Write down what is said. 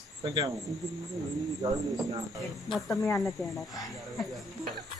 కొంచెం. మొత్తం మీ అన్న తేడా.